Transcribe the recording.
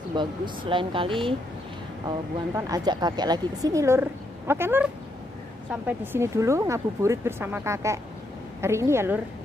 Bagus. Lain kali Bu Anton ajak kakek lagi ke sini, Lur. Oke, Lur. Sampai di sini dulu ngabuburit bersama kakek hari ini ya, Lur.